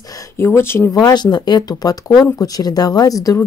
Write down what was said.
И очень важно эту подкормку чередовать с другими.